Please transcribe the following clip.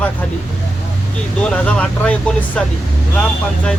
खाली की 2018-19 साली ग्रामपंचायत.